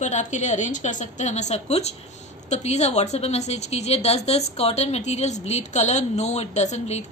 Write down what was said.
But आपके लिए arrange कर सकते हैं हम ऐसा कुछ, तो प्लीज़ आप व्हाट्सएप पे मैसेज कीजिए। Does this cotton materials bleed colour? No, it doesn't bleed.